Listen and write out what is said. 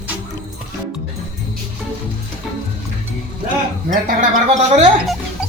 মেয়ের টাকাটা বার কর তাড়াতাড়ি।